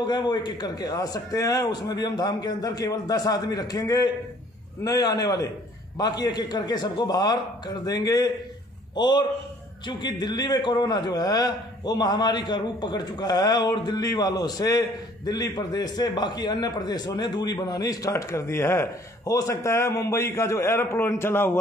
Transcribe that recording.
हैं वो एक एक करके आ सकते हैं। उसमें भी हम धाम के अंदर केवल 10 आदमी रखेंगे नए आने वाले, बाकी एक एक करके सबको बाहर कर देंगे। और चूंकि दिल्ली में कोरोना जो है वो महामारी का रूप पकड़ चुका है और दिल्ली वालों से, दिल्ली प्रदेश से बाकी अन्य प्रदेशों ने दूरी बनानी स्टार्ट कर दी है। हो सकता है मुंबई का जो एरोप्लेन चला हुआ।